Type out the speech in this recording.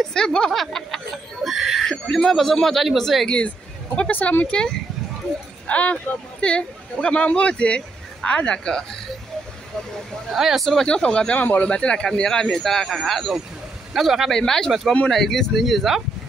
C'est bon. Bino bazomona toa liboso ya église. Okopesela moke? Ah te, okamambo te. Ah d'accord. Aya solo bato nyonso bakoka mambo aloba te na caméra, mais etala kaka. Donc nazwaka baimage, bato bamona église ndenge eza.